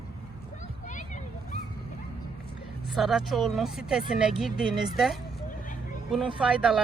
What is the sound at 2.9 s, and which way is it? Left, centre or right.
Speech, centre.